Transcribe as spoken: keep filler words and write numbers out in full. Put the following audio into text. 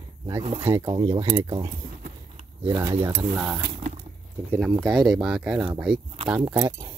Nãy cũng bắt hai con, giờ bắt hai con. Vậy là giờ thành là trên kia năm cái đây, ba cái là bảy, tám cái.